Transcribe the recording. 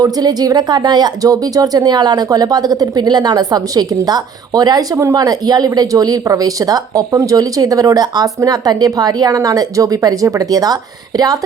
ലോഡ്ജിലെ ജീവനക്കാരനായ ജോബി ജോർജ് എന്നയാളാണ് കൊലപാതകത്തിന് പിന്നിലെന്നാണ് സംശയിക്കുന്നത്. ഒരാഴ്ച മുൻപാണ് ഇയാൾ ഇവിടെ ജോലിയിൽ പ്രവേശിച്ചത്. ഒപ്പം ജോലി ചെയ്തവരോട് ആസ്മിന തന്റെ ഭാര്യയാണെന്നാണ് ജോബി പരിചയപ്പെടുത്തിയത്. രാത്രി